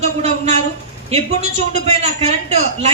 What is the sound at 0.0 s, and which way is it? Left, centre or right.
A man's voice, right.